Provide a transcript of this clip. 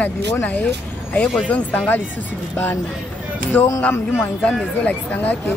Na biro na ye, aye kozongisa nga lisusu libanda. Zonga, molimo ya Nzambe ezolakisa nga ke.